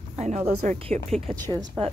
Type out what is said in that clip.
I know those are cute Pikachus, but